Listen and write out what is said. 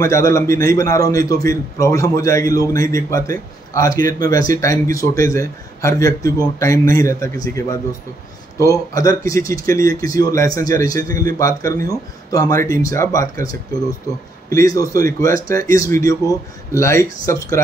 मैं ज़्यादा लंबी नहीं बना रहा हूँ, नहीं तो फिर प्रॉब्लम हो जाएगी, लोग नहीं देख पाते। आज की डेट में वैसे ही टाइम की शॉर्टेज है, हर व्यक्ति को टाइम नहीं रहता किसी के पास दोस्तों। तो अदर किसी चीज़ के लिए, किसी और लाइसेंस या रजिस्ट्रेशन के लिए बात करनी हो तो हमारी टीम से आप बात कर सकते हो दोस्तों। प्लीज़ दोस्तों रिक्वेस्ट है, इस वीडियो को लाइक, सब्सक्राइब।